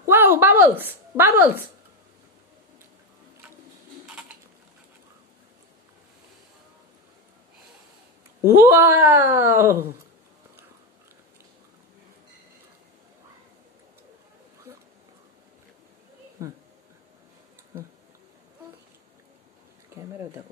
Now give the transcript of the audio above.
Wow, bubbles, bubbles. Wow. Camera দেখো।